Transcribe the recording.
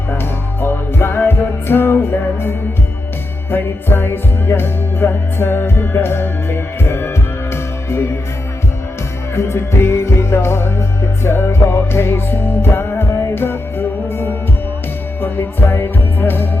แต่อ่อนล้าก็เท่านั้น ภายในใจฉันยังรักเธอเหมือนเดิมไม่เคย เปลี่ยน คงจะดีไม่น้อยแต่เธอบอกให้ฉันได้รับรู้ ความในใจของเธอ